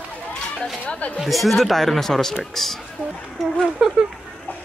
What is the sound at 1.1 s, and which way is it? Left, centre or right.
Speech, centre.